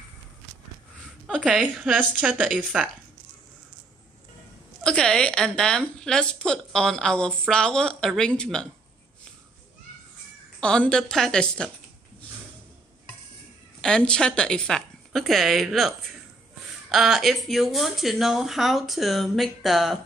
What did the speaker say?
Okay, let's check the effect. Okay, and then let's put on our flower arrangement on the pedestal and check the effect. Okay, look. If you want to know how to make the